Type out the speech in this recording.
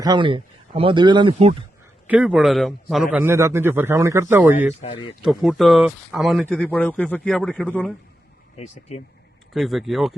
સરખામણીએ આમાં દિવેલાની ફૂટ કેવી પડે છે? માનો કે અન્ય જાતની જે સરખામણી કરતા હોઈએ તો ફૂટ આમાં નીચેથી પડે એવું કહી શકીએ આપણે ખેડૂતોને? કહી શકીએ. કહી શકીએ, ઓકે.